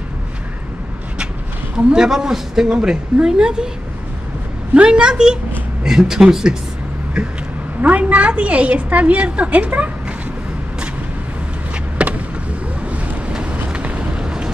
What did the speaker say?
¿Cómo? Ya vamos, tengo hambre. No hay nadie. No hay nadie. Entonces. No hay nadie y está abierto. Entra.